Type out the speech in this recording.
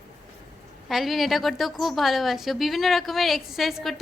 Alvin এটা করতেও খুব ভালোবাসে, ও বিভিন্ন রকমের এক্সারসাইজ করতে।